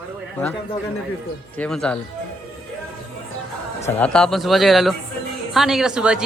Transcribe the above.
First time दोघांनी फिरतो. ते पण चालेल. चला, आता आपण सुभाषच्या घरी आलो. हा, नाही इकडे सुभाषची.